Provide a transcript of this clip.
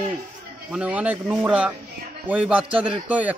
মানে অনেক নোংরা। ওই বাচ্চাদের তো।